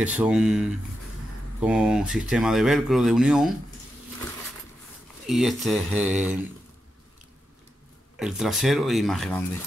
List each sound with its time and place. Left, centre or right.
0.0 s speech: centre
5.2 s speech: centre
8.2 s speech: centre